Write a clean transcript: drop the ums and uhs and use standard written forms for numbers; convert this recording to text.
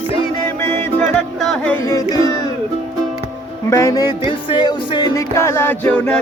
सीने में धड़कता है ये दिल, मैंने दिल से उसे निकाला जो न।